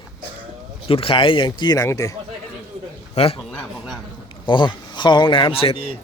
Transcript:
จุดขายอย่างจี้หนังเตะ ฮะ ห้องน้ำห้องน้ำ อ๋อเข้าห้องน้ำเสร็จ ดี